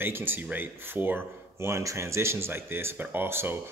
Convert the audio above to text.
vacancy rate for one, transitions like this, but also